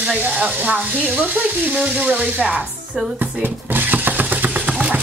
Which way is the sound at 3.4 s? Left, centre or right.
Right.